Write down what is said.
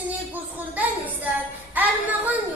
Quzğun dənizdən, ərmağan.